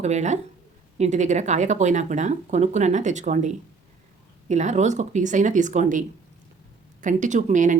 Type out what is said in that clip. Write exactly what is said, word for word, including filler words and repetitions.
ఒకవేళ ఇంటి దగ్గర కాయకపోయినా కూడా కొనుక్కునన్నా తెచ్చుకోండి. ఇలా రోజుకు ఒక పీస్ అయినా తీసుకోండి. కంటి చూపు మేనండి.